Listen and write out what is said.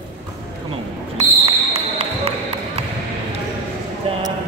Come on.